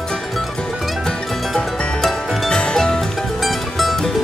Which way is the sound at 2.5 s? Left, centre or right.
Centre.